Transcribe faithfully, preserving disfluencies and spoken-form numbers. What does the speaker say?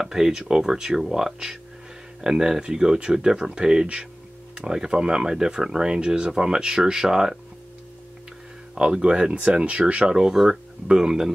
Page over to your watch. And then if you go to a different page, like if I'm at my different ranges, if I'm at Sure Shot, I'll go ahead and send Sure Shot over, boom, then.